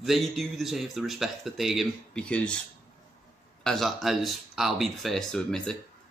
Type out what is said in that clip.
They do deserve the respect that they give, because, as I'll be the first to admit it,